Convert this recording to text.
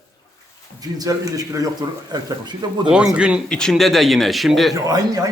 Cinsel ilişkileri yoktur erkek. Şimdi budur mesela. 10 gün içinde de yine. Şimdi Aynı.